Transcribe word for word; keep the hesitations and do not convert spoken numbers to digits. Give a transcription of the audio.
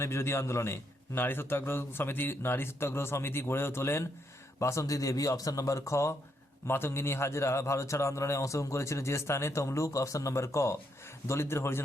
বিরোধী আন্দোলনে। নারী সত্যাগ্রহ সমিতি নারী সত্যাগ্রহ সমিতি গড়ে তোলেন বাসন্তী দেবী, অপশন নম্বর খ। মাতঙ্গিনী হাজরা ভারত ছাড়ো আন্দোলনে অংশগ্রহণ করেছিলেন যে স্থানে? তমলুক, অপশন নম্বর ক। দলিতদের হরিজন।